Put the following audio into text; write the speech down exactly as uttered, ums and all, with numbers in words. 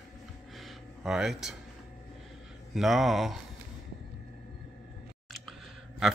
All right, now I